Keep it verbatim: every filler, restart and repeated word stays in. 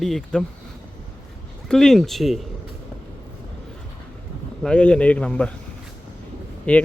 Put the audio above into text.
એકદમ ક્લીન છે, લાગે છે ને એક નંબર. એક.